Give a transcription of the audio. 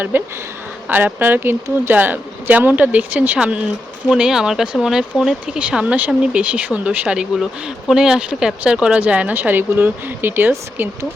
পারবেন। আর আপনারা কিন্তু যেমনটা দেখছেন ফোনে, আমার কাছে মনে হয় ফোনের থেকে সামনাসামনি বেশি সুন্দর শাড়িগুলো। ফোনে আসলে ক্যাপচার করা যায় না শাড়িগুলোর ডিটেলস কিন্তু।